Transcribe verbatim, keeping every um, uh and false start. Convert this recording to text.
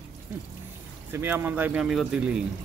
Se me iba a mandar mi amigo Tilín.